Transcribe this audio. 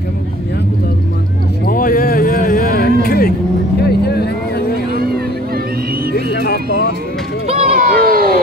Came up with my uncle the other month. Oh, yeah. Keith. Yeah. He's a tough bastard, I tell you.